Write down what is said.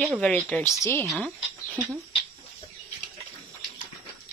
You're very thirsty, huh?